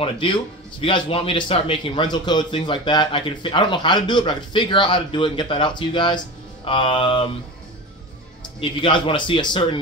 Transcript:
Want to do. So if you guys want me to start making rental codes, things like that, I don't know how to do it, but I can figure out how to do it and get that out to you guys. If you guys want to see a certain